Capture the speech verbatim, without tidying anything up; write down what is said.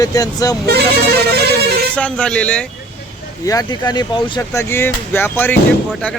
त्यांचं मोठ्या प्रमाणामध्ये नुकसान झालेलं आहे. या ठिकाणी पाहू शकता की व्यापारी जे फटाकडे.